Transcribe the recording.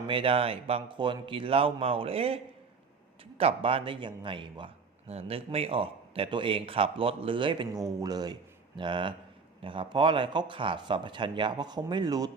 ไม่ได้ บางคนกินเหล้าเมาแล้วเอ๊ะ ฉันกลับบ้านได้ยังไงวะนึกไม่ออก แต่ตัวเองขับรถเลื้อยเป็นงูเลยนะครับ เพราะอะไรเขาขาดสัมปชัญญะเพราะเขาไม่รู้